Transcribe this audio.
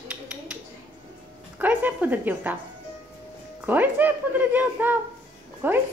Кой се е подредил там? Кой се е подредил там? Кой?